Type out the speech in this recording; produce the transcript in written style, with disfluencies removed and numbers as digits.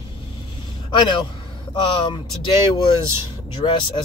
I know. Today was dress as